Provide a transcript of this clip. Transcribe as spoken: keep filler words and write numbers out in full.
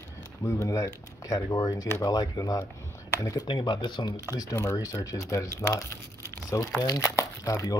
move into that category and see if I like it or not. And the good thing about this one, at least doing my research, is that it's not so thin. It's not the